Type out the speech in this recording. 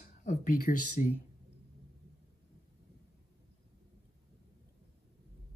Of Beaker C.